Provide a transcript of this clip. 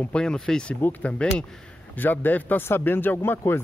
Acompanha no Facebook também, já deve estar sabendo de alguma coisa.